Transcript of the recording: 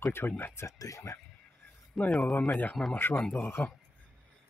Hogy hogy metszették meg. Na jól van, megyek, mert most van dolgom.